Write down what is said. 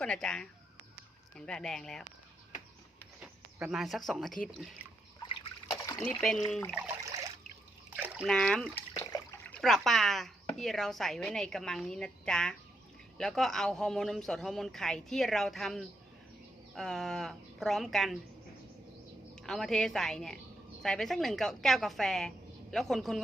ก็นะจ๊ะ เห็นป่ะแดงแล้ว ประมาณสัก2 อาทิตย์ อันนี้เป็น น้ำ ประปาที่เราใส่ไว้ในกระมังนี้นะจ๊ะ แล้วก็เอาฮอร์โมนนมสดฮอร์โมนไข่ที่เราทำ พร้อมกัน เอามาเทใส่เนี่ย ใส่ไปสัก1แก้วกาแฟ แล้วคนคน